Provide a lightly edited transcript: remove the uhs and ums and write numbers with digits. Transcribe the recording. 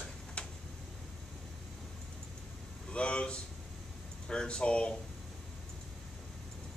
For those, clearance hole.